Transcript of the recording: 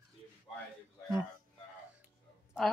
They buy it, it was like, all right, nah. So.